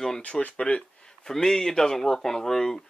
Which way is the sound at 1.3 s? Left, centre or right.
Centre.